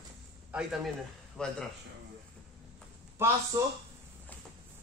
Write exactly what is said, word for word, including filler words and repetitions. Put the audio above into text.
Ahí también va a entrar. Paso.